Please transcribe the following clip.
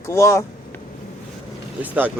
Скла. Ось так.